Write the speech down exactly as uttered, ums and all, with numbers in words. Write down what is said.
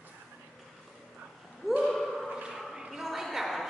Whoop. You don't like that one.